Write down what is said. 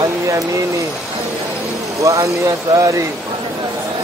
An yamini wa an yasari.